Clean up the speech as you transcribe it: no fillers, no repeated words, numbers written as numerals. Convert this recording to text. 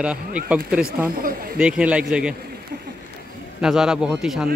एक पवित्र स्थान, देखने लायक जगह, नज़ारा बहुत ही शानदार।